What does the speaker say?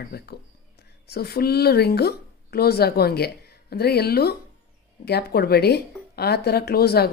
ಮಾಡಬೇಕು. So full ring close ಆಗೋ ಹಂಗೆ, ಅಂದರೆ ಎಲ್ಲೂ ಗ್ಯಾಪ್ ಕೊಡಬೇಡಿ, ಆ ಥರ ಕ್ಲೋಸ್ ಆಗೋ.